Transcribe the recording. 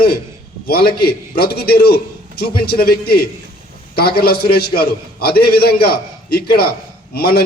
వాళ్ళకి బ్రతుకు తెరువు చూపించిన వ్యక్తి కాకర్ల సురేష్ గారు. అదేవిధంగా ఇక్కడ మన